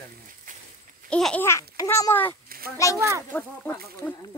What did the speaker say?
Ih hă, ih hă, anŏ mơ̆. Leng.